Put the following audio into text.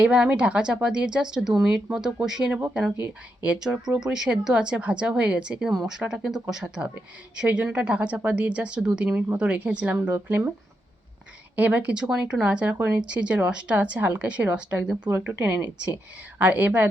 এবার আমি ঢাকা চাপা দিয়ে জাস্ট 2 মিনিট মতো কষিয়ে নেবো, কেন কি এঁচোড় পুরোপুরি সেদ্ধ আছে, ভাজা হয়ে গেছে, কিন্তু মশলাটা কিন্তু কষাতে হবে। সেই জন্য এটা ঢাকা চাপা দিয়ে জাস্ট 2-3 মিনিট মতো রেখেছিলাম লো ফ্লেমে। এবার কিছুক্ষণ একটু নাড়াচাড়া করে নিচ্ছি, যে রসটা আছে হালকা সেই রসটা একদম পুরো একটু টেনে নিচ্ছি। আর এবার।